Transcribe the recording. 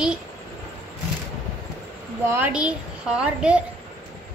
Body hard.